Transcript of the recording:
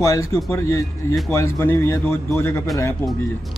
Coils के ऊपर ये कॉइल्स बनी हुई है, दो जगह पे रैप हो गई है।